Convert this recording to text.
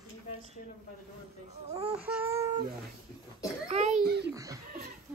You guys stand over by the door and face this. Yeah. Hi.